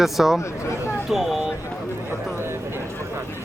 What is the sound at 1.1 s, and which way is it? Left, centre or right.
Speech, centre.